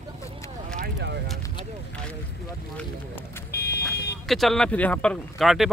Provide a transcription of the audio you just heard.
के चलना फिर यहाँ पर कांटे।